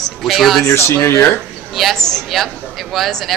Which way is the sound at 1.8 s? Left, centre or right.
Centre.